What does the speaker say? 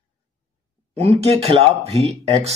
उनके खिलाफ भी